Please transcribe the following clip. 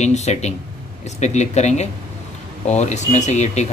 Change setting, इस पर click करेंगे और इसमें से ये टिक।